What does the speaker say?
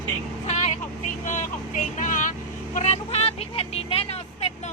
จริง ใช่ของจริงเลยของจริงนะคะพลานุภาพพลิกแผ่นดินแน่นอนสเต็ปหนึ่ง